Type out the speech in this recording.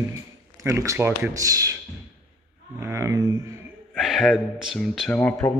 It looks like it's had some termite problems.